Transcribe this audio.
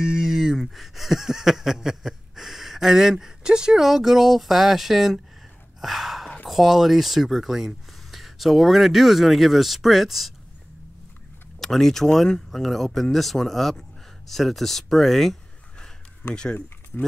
And then just, you know, good old fashioned quality SuperClean. So what we're gonna do is gonna give it a spritz on each one. I'm gonna open this one up, set it to spray, make sure it